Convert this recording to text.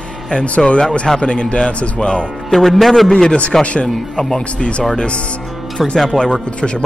And so that was happening in dance as well. There would never be a discussion amongst these artists. For example, I worked with Trisha.